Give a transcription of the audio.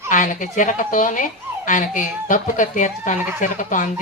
ఆయనకి చిరకతోనే ఆయనకి దప్పుక తీర్చడానికి చిరకతో.